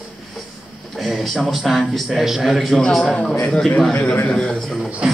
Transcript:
Siamo stanchi, Stefano, hai ragione, stanchi, tutti quanti.